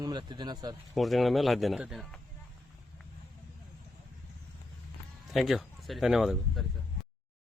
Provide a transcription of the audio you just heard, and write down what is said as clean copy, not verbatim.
10 ದಿನ ಸರ್. 3 ತಿಂಗಳ ಮೇಲೆ 10 ದಿನ. 10 ದಿನ. Thank you. ಸರಿ. ಧನ್ಯವಾದಗಳು. ಸರಿ ಸರ್.